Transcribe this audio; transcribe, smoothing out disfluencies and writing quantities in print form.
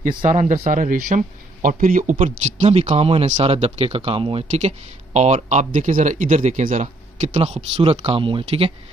ये सारा अंदर सारा रेशम, और फिर ये ऊपर जितना भी काम हुआ है ना सारा दबके का काम हुआ है, ठीक है। और आप देखें ज़रा, इधर देखें ज़रा कितना खूबसूरत काम हुआ है, ठीक है।